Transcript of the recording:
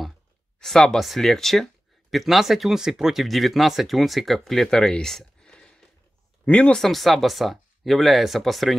Сабас легче, 15 унций против 19 унций, как в Клета Рейсе. Минусом Сабаса является по сравнению